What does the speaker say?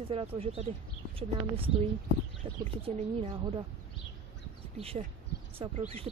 Teda to, že tady před námi stojí, tak určitě není náhoda. Spíše se opravdu přišli.